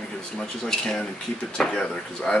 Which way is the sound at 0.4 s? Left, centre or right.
Centre.